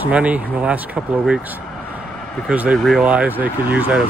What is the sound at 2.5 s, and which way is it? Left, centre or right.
Speech, right.